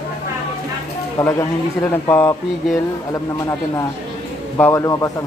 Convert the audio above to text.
Talagang hindi sila nagpapigil. Alam naman natin na bawal lumabas ang